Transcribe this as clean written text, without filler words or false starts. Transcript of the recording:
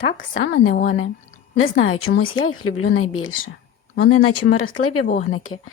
Так, саме неони. Не знаю, чомусь я їх люблю найбільше. Вони наче мерехтливі вогники.